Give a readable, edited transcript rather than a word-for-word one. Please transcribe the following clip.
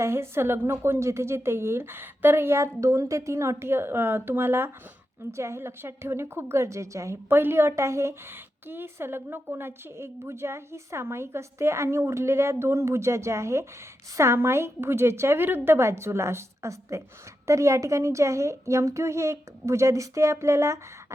आहे संलग्न कोन जिथे जिथे येईल, तर या 2 ते 3 अटी तुम्हाला जे आहे लक्षात ठेवणे खूप गरजेचे आहे. पहिली अट आहे की संलग्न कोनाची एक भुजा ही सामायिक असते आणि उरलेल्या दोन भुजा ज्या आहे सामायिक भुजेच्या विरुद्ध बाजूला असते. तर या ठिकाणी जे आहे MQ ही एक भुजा दिसते आपल्याला.